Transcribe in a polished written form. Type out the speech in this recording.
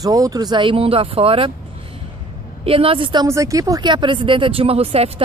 Outros aí mundo afora. E nós estamos aqui porque a presidenta Dilma Rousseff